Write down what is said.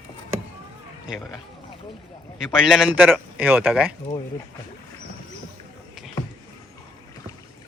हे बघा, हे पडल्यानंतर हे होतं काय? हो.